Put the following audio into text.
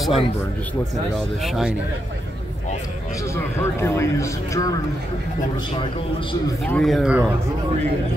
Sunburn just looking at all this shiny. This is a Hercules German motorcycle. This is Three in a row. Rotary.